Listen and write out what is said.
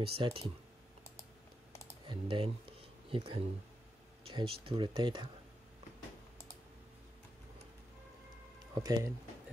Setting, and then you can change to the data. Okay.